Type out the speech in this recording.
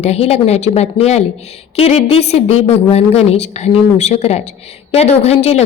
कोणत्याही लग्नाची बातमी आली की रिद्धी सिद्धी भगवान गणेश आणि मूषकराज या दोघांचे.